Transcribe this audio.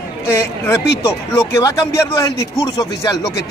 Repito, lo que va a cambiar no es el discurso oficial, lo que